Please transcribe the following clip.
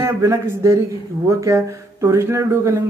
बिना किसी देरी के हुआ क्या है, तो ओरिजिनल वीडियो का लिंक।